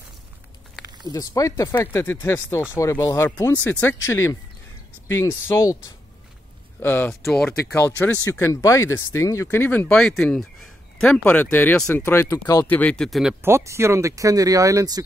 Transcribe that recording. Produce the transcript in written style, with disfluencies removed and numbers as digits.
Despite the fact that it has those horrible harpoons, it's actually being sold to horticulturists. You can buy this thing. You can even buy it in temperate areas and try to cultivate it in a pot. Here on the Canary Islands, you